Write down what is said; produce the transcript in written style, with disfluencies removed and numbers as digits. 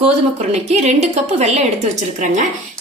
கோதுமை குருணைக்கு 2 கப்பு வெல்லம் எடுத்து வச்சிருக்கிறேங்க.